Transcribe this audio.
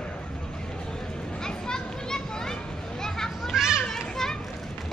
আর সবগুলো।